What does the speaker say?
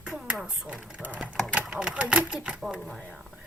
Bundan sonra da Allah Allah, git git vallahi ya.